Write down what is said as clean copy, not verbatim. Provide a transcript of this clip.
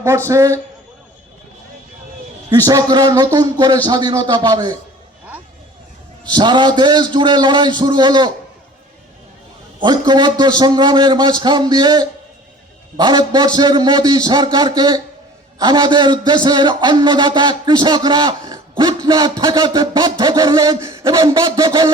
ভারতবর্ষে কৃষকরা নতুন করে স্বাধীনতা পাবে। সারা দেশ জুড়ে লড়াই শুরু হলো। ঐক্যবদ্ধ সংগ্রামের মাঝখান দিয়ে ভারতবর্ষের মোদী সরকারকে আমাদের দেশের অন্নদাতা কৃষকরা ঘুটনা ঠেকাতে বাধ্য করলেন এবং বাধ্য করলেন।